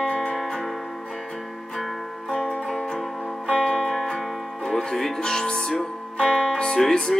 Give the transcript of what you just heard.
Вот видишь, все изменилось.